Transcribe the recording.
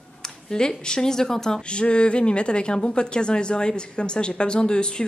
Les chemises de Quentin. Je vais m'y mettre avec un bon podcast dans les oreilles parce que comme ça j'ai pas besoin de suivre.